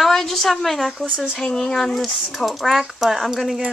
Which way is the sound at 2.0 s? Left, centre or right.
Centre.